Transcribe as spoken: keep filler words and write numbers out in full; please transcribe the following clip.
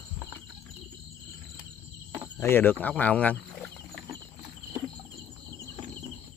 Bây giờ được ốc nào không Ngân?